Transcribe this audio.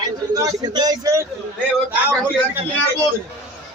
এই।